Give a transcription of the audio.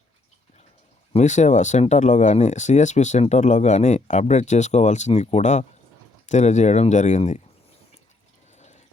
మీ సేవ సెంటర్లో కానీ సిఎస్పి సెంటర్లో కానీ అప్డేట్ చేసుకోవాల్సింది కూడా తెలియజేయడం జరిగింది.